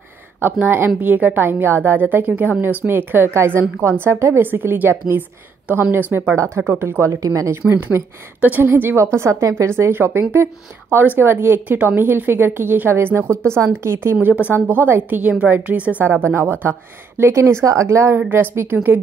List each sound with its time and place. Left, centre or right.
0.4 s a woman's voice: right
8.4 s a woman's voice: right
13.3 s a woman's voice: centre
13.6 s a woman's voice: right